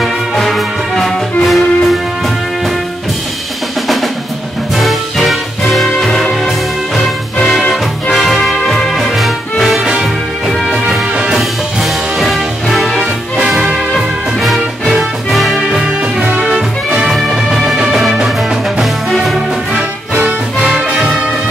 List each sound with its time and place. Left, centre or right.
0.0 s music: centre
4.7 s music: centre
7.7 s music: centre
11.3 s music: centre
15.5 s music: centre
17.1 s music: centre
19.7 s music: right